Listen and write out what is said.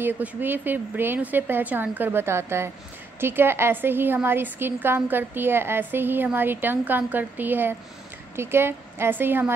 है कुछ भी, फिर ब्रेन उसे पहचान कर बताता है, ठीक है। ऐसे ही हमारी स्किन काम करती है, ऐसे ही हमारी टंग काम करती है, ठीक है, ऐसे ही हमारी।